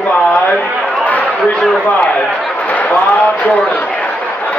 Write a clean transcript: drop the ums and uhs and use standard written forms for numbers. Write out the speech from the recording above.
5, 305, Bob Jordan.